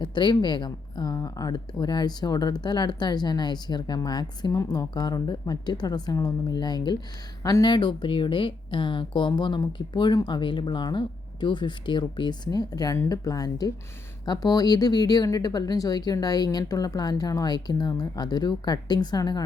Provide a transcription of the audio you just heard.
എത്രയും വേഗം ഒരാഴ്ച ഓർഡർ എടുത്താൽ അടുത്ത ആഴ്ച തന്നെ അയച്ചു ചേർക്കാൻ മാക്സിമം നോക്കാറുണ്ട്. മറ്റ് തടസ്സങ്ങളൊന്നുമില്ല എങ്കിൽ അന്ന ഡൂപ്പരിയുടെ കോംബോ നമുക്കിപ്പോഴും അവൈലബിൾ ആണ്. 250 റുപ്പീസിന് 2 പ്ലാന്റ്. അപ്പോൾ ഇത് വീഡിയോ കണ്ടിട്ട് പലരും ചോദിക്കുകയുണ്ടായി, ഇങ്ങനത്തുള്ള പ്ലാന്റാണോ അയക്കുന്നതെന്ന്. അതൊരു കട്ടിങ്സാണ്.